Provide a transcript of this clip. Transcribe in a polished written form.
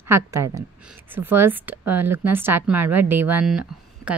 ಹಾಕ್ತಾ ಇದ್ದೇನೆ. So first ಲುಕ್ನ start ಮಾಡುವ ಡೇ 1.